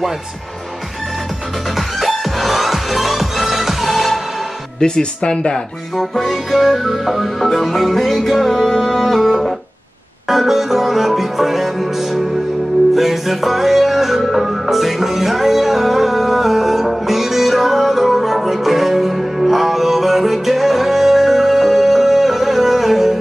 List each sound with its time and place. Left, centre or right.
1.8 s music: centre
4.7 s speech: centre
5.9 s music: centre